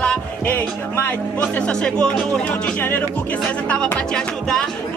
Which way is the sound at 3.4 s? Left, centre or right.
Centre.